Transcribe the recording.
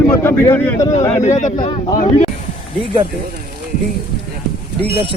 మొత్తం. डी.